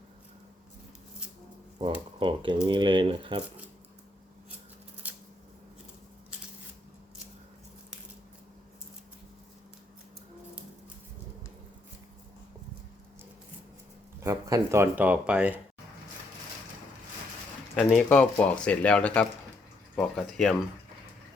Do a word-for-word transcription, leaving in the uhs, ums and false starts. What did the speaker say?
ปอกออกอย่างนี้เลยนะครับ ครับขั้นตอนต่อไป อันนี้ก็ปอกเสร็จแล้วนะครับ ปอกกระเทียม